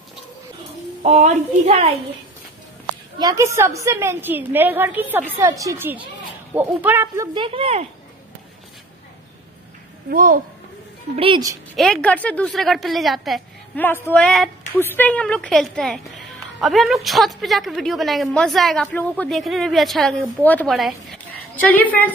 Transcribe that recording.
और इधर आइए, यहाँ की सबसे मेन चीज, मेरे घर की सबसे अच्छी चीज, वो ऊपर आप लोग देख रहे हैं वो ब्रिज, एक घर से दूसरे घर पे ले जाता है, मस्त वो है, उस पे ही हम लोग खेलते हैं। अभी हम लोग छत पे जाके वीडियो बनाएंगे, मजा आएगा, आप लोगों को देखने में भी अच्छा लगेगा, बहुत बड़ा है। चलिए फ्रेंड्स।